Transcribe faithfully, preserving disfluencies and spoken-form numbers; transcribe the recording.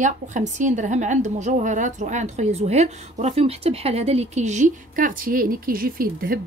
وخمسين درهم عند مجوهرات رؤى عند خويا زهير. وراه فيهم حتى بحال هذا اللي كيجي Cartier، يعني كيجي فيه الذهب.